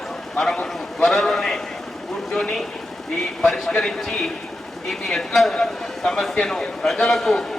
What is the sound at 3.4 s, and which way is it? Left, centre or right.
A man's voice, centre.